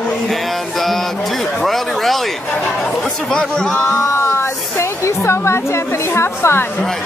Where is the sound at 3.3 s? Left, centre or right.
Centre.